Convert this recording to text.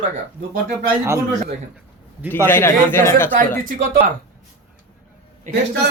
টাকা। দোপাট্টার প্রাইস 1500। দেখেন। ডিজাইনার কাজ করা। প্রাইস দিচ্ছি কত? এখানে।